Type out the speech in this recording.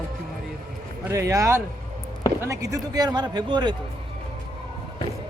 અરે યાર, તને કીધું તું કે યાર મારા ભેગો રહે તું.